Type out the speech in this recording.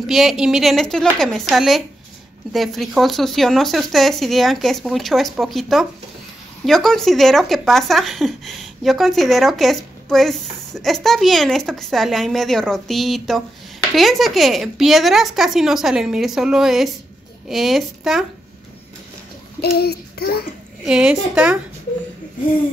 Y miren, esto es lo que me sale de frijol sucio. No sé ustedes si digan que es mucho o es poquito. Yo considero que pasa. Yo considero que es, pues, está bien esto que sale ahí medio rotito. Fíjense que piedras casi no salen. Mire, solo es esta. Esta. Esta.